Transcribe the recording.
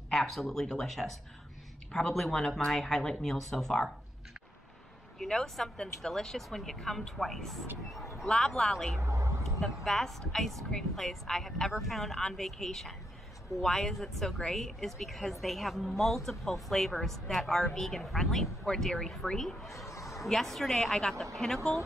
Absolutely delicious. Probably one of my highlight meals so far. You know something's delicious when you come twice. Loblolly, the best ice cream place I have ever found on vacation. Why is it so great? Is because they have multiple flavors that are vegan friendly or dairy free. Yesterday I got the Pinnacle.